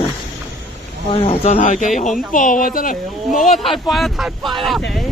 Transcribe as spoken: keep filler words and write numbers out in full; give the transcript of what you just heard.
哎呀，真係幾恐怖啊！真係，唔好啊！太快啦，太快啦！